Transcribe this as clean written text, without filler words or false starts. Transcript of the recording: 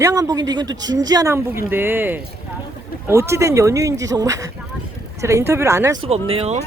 개량 한복인데 이건 또 진지한 한복인데 어찌된 연유인지 정말 제가 인터뷰를 안 할 수가 없네요.